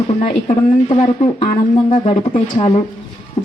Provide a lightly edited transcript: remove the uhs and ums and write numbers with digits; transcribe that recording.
ఇక్కడ ఉన్నంత వరకు ఆనందంగా గడిపితే చాలు.